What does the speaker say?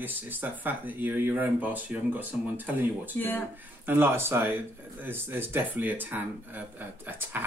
It's that fact that you're your own boss, you haven't got someone telling you what to do. And like I say, there's definitely a TAM.